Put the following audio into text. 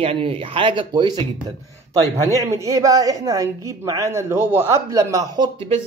يعني حاجة كويسة جدا. طيب هنعمل إيه بقى؟ إحنا هنجيب معانا اللي هو قبل ما أحط بذرة.